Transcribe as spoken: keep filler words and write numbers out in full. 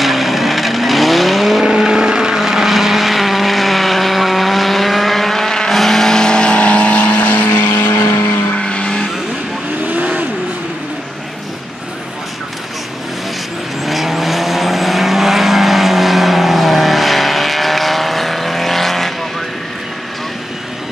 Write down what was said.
(no speech)